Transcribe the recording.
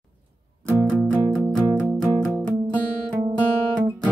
(no speech)